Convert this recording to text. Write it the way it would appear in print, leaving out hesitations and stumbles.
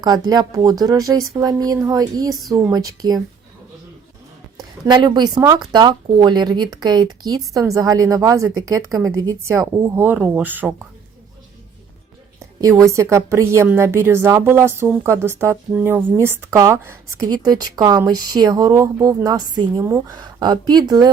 Для подорожей з фламінго і сумочки. На любий смак та колір від Кейт Кідстон, взагалі нова з етикетками, дивіться, у горошок. І ось яка приємна бірюза була, сумка достатньо вмістка з квіточками. Ще горох був на синьому, під.